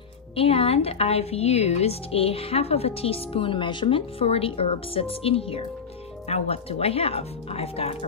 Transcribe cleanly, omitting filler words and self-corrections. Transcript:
And I've used a half of a teaspoon measurement for the herbs that's in here. Now, what do I have? I've got